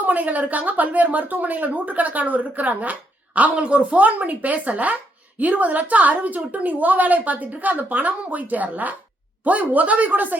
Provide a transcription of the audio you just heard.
மருத்துவமனைகள் இருக்காங்க, பல்வேறு மருத்துவமனைகள் நூற்றுக்கணக்கானவர் இருக்கிறாங்க. அவங்களுக்கு ஒரு போன் பண்ணி பேசல. 20 லட்சம் அறிவிச்சு விட்டு நீ ஓ வேலையை பார்த்துட்டு இருக்க, அந்த பணமும் போய் சேரல. போய் உதவி கூட செய்ய.